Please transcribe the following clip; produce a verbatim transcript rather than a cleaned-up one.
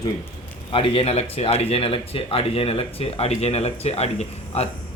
જોઈ, આ ડિઝાઇન અલગ છે, આ ડિઝાઇન અલગ છે, આ ડિઝાઇન અલગ છે, આ ડિઝાઇન અલગ છે, આ ડિઝાઇન આ.